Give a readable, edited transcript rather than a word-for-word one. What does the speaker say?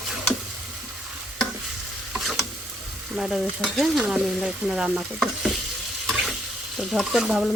ম্যাডামের সাথে, আর আমি এখানে রান্না করতেছি। তো ঝটপট ভাবলাম।